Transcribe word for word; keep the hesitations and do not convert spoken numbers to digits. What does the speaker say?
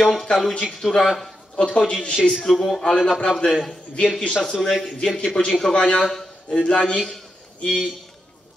Piątka ludzi, która odchodzi dzisiaj z klubu, ale naprawdę wielki szacunek, wielkie podziękowania dla nich i